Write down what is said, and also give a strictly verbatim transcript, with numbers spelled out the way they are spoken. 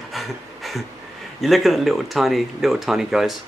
You're looking at little tiny, little tiny guys.